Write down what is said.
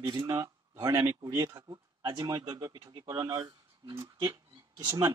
বিভিন্ন ধৰণে আমি কৰিয়ে থাকোঁ। আজি মই দ্ৰব্য পৃথকীকৰণৰ কিছুমান।